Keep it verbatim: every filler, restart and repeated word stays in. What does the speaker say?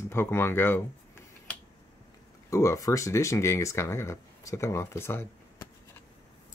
Pokemon Go. Ooh, a first edition Kangaskhan. I gotta set that one off the side.